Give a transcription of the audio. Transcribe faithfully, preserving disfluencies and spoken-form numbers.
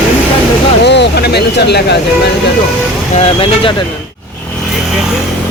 ও, ওখানে menu chart লেখা আছে, মেনু চার্ট। হ্যাঁ, মেনু চার্টে নেন।